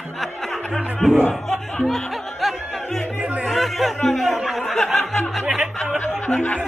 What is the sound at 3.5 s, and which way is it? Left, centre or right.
Speech, centre.